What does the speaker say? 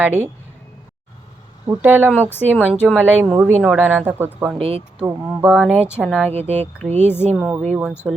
ಮಾಡಿ ಊಟ ಎಲ್ಲ ಮುಗಿಸಿ ಮಂಜುಮಲೈ ಮೂವಿ ನೋಡೋಣ ಅಂತ ಕೂತ್ಕೊಂಡು, ತುಂಬಾ ಚೆನ್ನಾಗಿದೆ, ಕ್ರೇಜಿ ಮೂವಿ. ಒಂದು ಸ್ವಲ್ಪ.